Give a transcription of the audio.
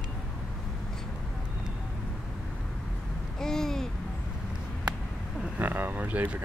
Uh-oh, where's Ava?